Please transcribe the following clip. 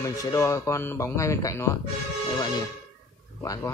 Mình sẽ đo con bóng ngay bên cạnh nó. Đây các bạn nhìn, các bạn có.